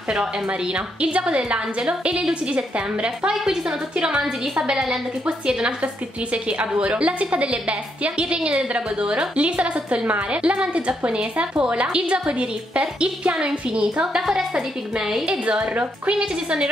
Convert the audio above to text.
Però è marina. Il gioco dell'angelo e Le luci di settembre. Poi qui ci sono tutti i romanzi di Isabel Allende che possiedo, un'altra scrittrice che adoro. La città delle bestie, Il regno del drago d'oro, L'isola sotto il mare, L'amante giapponese, Pola, Il gioco di Ripper, Il piano infinito, La foresta dei pigmei e Zorro. Qui invece ci sono i